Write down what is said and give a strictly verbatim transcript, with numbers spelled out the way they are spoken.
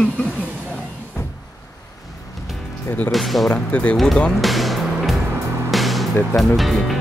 El restaurante de udon de Tanuki.